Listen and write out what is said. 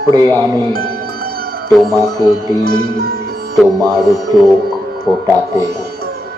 আনি, তোমাকে দিই তোমার চোখ ফোটাতে।